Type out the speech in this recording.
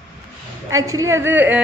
Actually അത്.